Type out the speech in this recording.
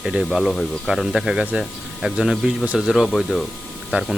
এটাই ভালো হইব। কারণ দেখা গেছে একজনের 20 বছর ধরে অবৈধ, তার কোনো।